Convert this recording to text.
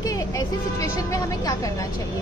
कि ऐसी सिचुएशन में हमें क्या करना चाहिए।